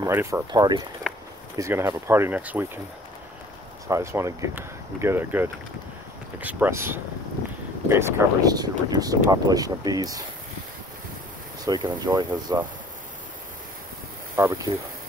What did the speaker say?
Ready for a party. He's going to have a party next weekend. So I just want to get a good express base coverage to reduce the population of bees so he can enjoy his barbecue.